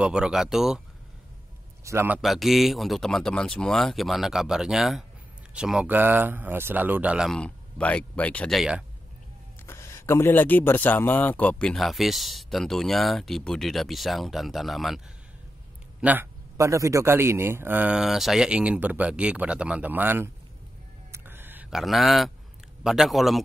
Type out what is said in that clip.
Wabarakatuh. Selamat pagi untuk teman-teman semua. Gimana kabarnya? Semoga selalu dalam baik-baik saja ya. Kembali lagi bersama Gopin Hafiz tentunya di budidaya pisang dan tanaman. Nah, pada video kali ini saya ingin berbagi kepada teman-teman karena pada kolom